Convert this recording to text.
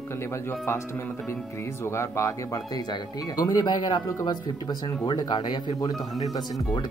का लेवल जो फास्ट में मतलब इंक्रीज होगा और आगे बढ़ते ही जाएगा, ठीक है। तो मेरे भाई अगर आप लोग के पास 50% गोल्ड कार्ड है या फिर बोले तो 100% गोल्ड।